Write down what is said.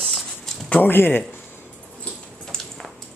Go get it.